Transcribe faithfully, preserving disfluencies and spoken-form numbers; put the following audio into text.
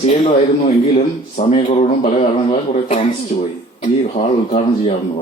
ചെയ്യേണ്ടതായിരുന്നു എങ്കിലും സമയക്കുറവും പല കാരണങ്ങളാൽ കുറെ താമസിച്ചു പോയി. ഈ ഹാൾ ഉദ്ഘാടനം ചെയ്യാമെന്ന്.